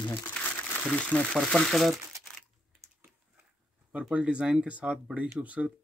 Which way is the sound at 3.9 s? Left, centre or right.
Right.